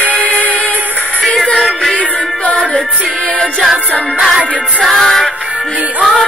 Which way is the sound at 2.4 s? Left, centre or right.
Left.